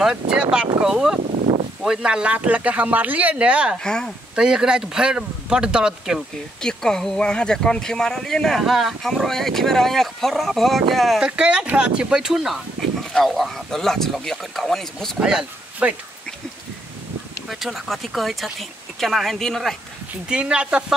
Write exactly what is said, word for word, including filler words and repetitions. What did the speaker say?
जे बात कहू ओहि दिना लात लऽ के हम मारलियै ने। हाँ। तऽ एक राति भरि बड दर्द केलकै। की कहू अहाँ जे कनखी मारलियै ने, हाँ। हमरो आँखि में आँखि फर्रा भऽ गेल। तऽ कया ठड़ा छी, बैठू ना। आउ अहाँ तऽ लाज लगिया कनिका ओनी से घुसकू। आयल बैठ बैठू ना। कथी कहै छथिन, केना है दिन राति? दिन राति तऽ।